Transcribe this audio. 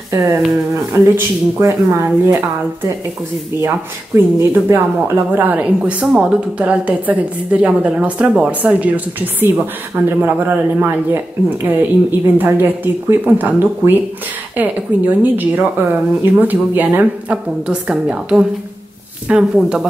Le 5 maglie alte e così via. Quindi dobbiamo lavorare in questo modo tutta l'altezza che desideriamo della nostra borsa. Al giro successivo andremo a lavorare le maglie, i ventaglietti qui puntando qui, e quindi ogni giro il motivo viene appunto scambiato. È un punto.